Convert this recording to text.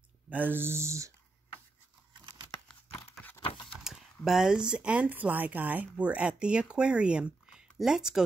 Buzz. Buzz and Flyguy were at the aquarium. Let's go